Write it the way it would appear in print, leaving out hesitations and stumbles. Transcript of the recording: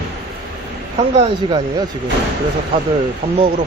한가한 시간이에요, 지금. 그래서 다들 밥 먹으러.